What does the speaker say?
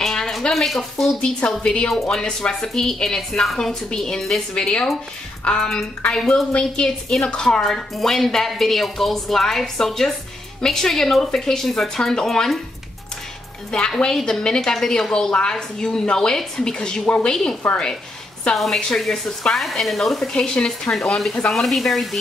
And I'm gonna make a full detailed video on this recipe, and it's not going to be in this video. I will link it in a card when that video goes live. So just make sure your notifications are turned on. That way, the minute that video go live, you know it because you were waiting for it. So make sure you're subscribed and the notification is turned on, because I want to be very